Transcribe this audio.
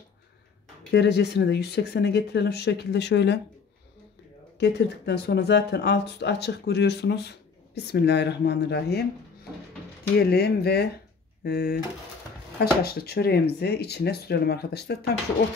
Derecesini de 180'e getirelim şu şekilde şöyle. Getirdikten sonra zaten alt üst açık görüyorsunuz. Bismillahirrahmanirrahim diyelim ve haşhaşlı çöreğimizi içine sürelim arkadaşlar. Tam şu orta.